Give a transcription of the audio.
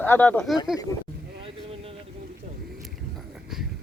ആട്ടാ.